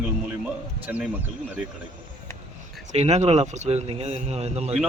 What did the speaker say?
மூலிமா சென்னை மக்களுக்கு நிறைய கிடைக்கும். Sir, inaugural offer சொல்லியிருந்தீங்க, அது என்ன, எந்த மாதிரி?